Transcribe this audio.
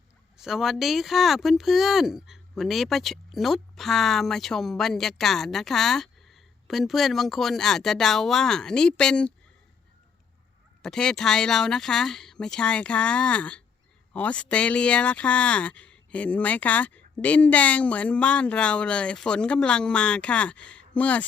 สวัสดีค่ะเพื่อนๆ วันนี้ป้านุชพามาชมบรรยากาศนะคะ เพื่อนๆบางคนอาจจะเดาว่านี่เป็นประเทศไทยเรานะคะ ไม่ใช่ค่ะ ออสเตรเลียละค่ะ เห็นไหมคะ ดินแดงเหมือนบ้านเราเลย ฝนกำลังมาค่ะ เมื่อ